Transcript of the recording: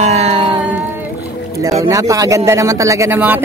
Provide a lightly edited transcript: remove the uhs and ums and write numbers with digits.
Hello, napakaganda naman talaga ng mga